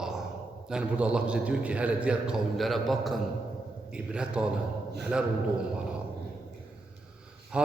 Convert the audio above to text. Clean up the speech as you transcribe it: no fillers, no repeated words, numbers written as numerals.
Yani burada Allah bize diyor ki hele diğer kavimlere bakın, ibret alın, neler oldu onlara.